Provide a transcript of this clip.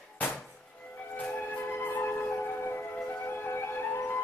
(no speech)